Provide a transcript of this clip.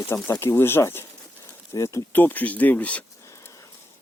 Там так і лежать. То я тут топчусь, дивлюсь.